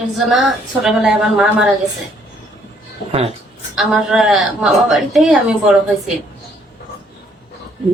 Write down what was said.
ছোটবেলায় আমার মা মারা গেছে। হ্যাঁ। আমার মামা বাড়িতেই আমি বড় হয়েছি।